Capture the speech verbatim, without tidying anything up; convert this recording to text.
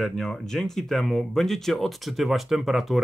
Dzięki temu będziecie odczytywać temperaturę.